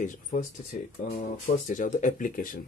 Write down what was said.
First stage ಯಾವುದು? Application.